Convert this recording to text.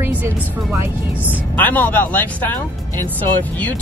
Reasons for why he's... I'm all about lifestyle, and so if you